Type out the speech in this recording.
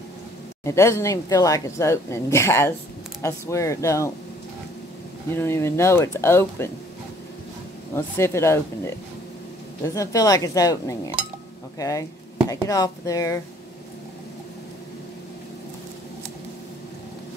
It doesn't even feel like it's opening, guys. I swear it don't. You don't even know it's open. Let's see if it opened it. Doesn't feel like it's opening it. Okay. Take it off of there.